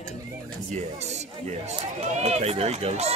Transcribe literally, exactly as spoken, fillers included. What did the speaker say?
In the morning. Yes, yes. Okay, there he goes.